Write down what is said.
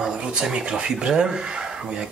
Odwrócę mikrofibrę, bo jak